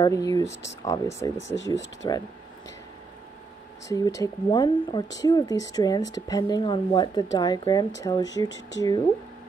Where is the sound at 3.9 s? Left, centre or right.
Centre.